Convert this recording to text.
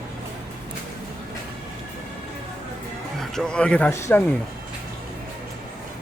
저게 다 시장이에요.